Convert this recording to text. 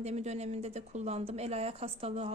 Pandemi döneminde de kullandım. El ayak hastalığı.